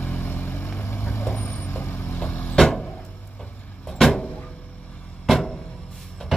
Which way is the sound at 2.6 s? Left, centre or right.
Centre.